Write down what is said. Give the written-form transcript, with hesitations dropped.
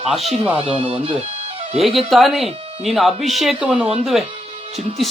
ಆಶೀರ್ವಾದವನ್ನು ಹೊಂದುವೆ? ಹೇಗೆ ತಾನೇ ನೀನು ಅಭಿಷೇಕವನ್ನು ಹೊಂದುವೆ? ಚಿಂತಿಸ.